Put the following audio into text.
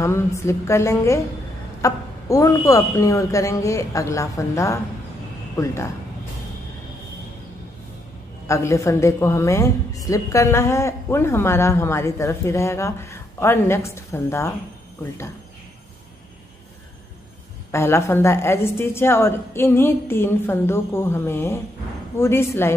हम स्लिप कर लेंगे। अब ऊन को अपनी ओर करेंगे, अगला फंदा उल्टा। अगले फंदे को हमें स्लिप करना है, ऊन हमारा हमारी तरफ ही रहेगा और नेक्स्ट फंदा उल्टा। पहला फंदा एज स्टिच है और इन्हीं तीन फंदों को हमें पूरी सिलाई।